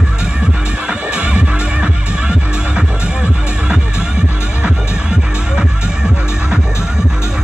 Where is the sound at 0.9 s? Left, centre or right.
Centre.